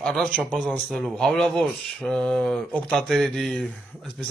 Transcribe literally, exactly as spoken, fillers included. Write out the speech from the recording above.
Առանց չափազանցնելու, հարյուրավոր օգտատերերի, այսպես։